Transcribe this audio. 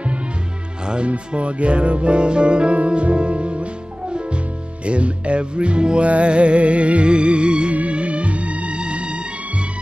Unforgettable in every way.